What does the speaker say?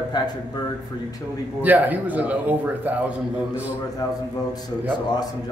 Patrick Berg for utility board. Yeah, he was over 1,000 votes. A little over 1,000 votes. So, Yep. So awesome job.